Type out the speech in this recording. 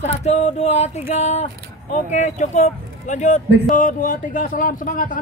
Satu, dua, tiga. Oke, cukup. Lanjut. Satu, dua, tiga. Salam semangat.